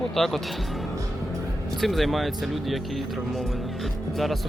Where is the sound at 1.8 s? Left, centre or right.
Centre.